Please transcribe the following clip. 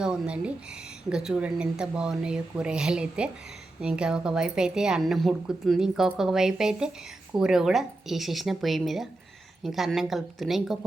ఉందండి. ఇంకా చూడండి ఎంత బాగున్నాయో కూరగాయలు అయితే. ఇంకా ఒక వైపు అయితే అన్నం ఉడుకుతుంది, ఇంకొక వైపు అయితే కూర కూడా వేసేసిన పొయ్యి మీద. ఇంకా అన్నం కలుపుతున్నాయి. ఇంకా.